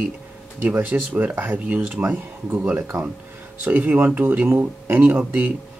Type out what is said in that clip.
Devices where I have used my Google account. So if you want to remove any of the